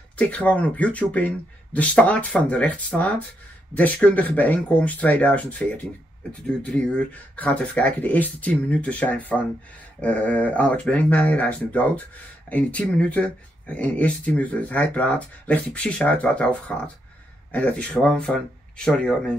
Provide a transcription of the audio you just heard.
Tik gewoon op YouTube in. De staat van de rechtsstaat. Deskundige bijeenkomst 2014. Het duurt 3 uur. Gaat even kijken. De eerste 10 minuten zijn van Alex Brenninkmeijer. Hij is nu dood. In die 10 minuten, in de eerste 10 minuten dat hij praat, legt hij precies uit wat het over gaat. En dat is gewoon van, sorry hoor mensen.